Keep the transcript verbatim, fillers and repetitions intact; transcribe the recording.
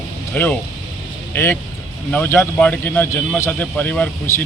થયો. એક નવજાત બાળકીના જન્મ સાથે પરિવાર ખુશી.